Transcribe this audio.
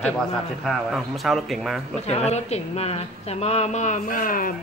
ให้บอ35ไว้ อ้าวเมื่อเช้ารถเก่งมารถเก่งไหม เมื่อเช้าเอารถเก่งมา แต่เมื่อ